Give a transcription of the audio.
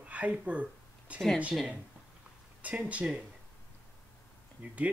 Hypertension. Tension. You get